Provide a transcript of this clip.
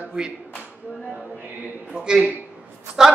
Quit. Okay. Stand.